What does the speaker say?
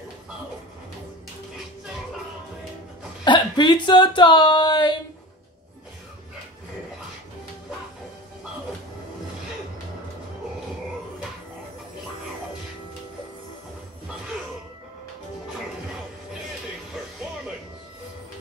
Pizza time! Outstanding performance!